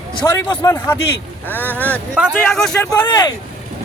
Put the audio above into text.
শরীফ ওসমান হাদি 5ই আগস্টের পরে।